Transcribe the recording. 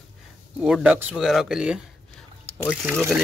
वो डक्स वगैरह के लिए और चूज़ों के लिए।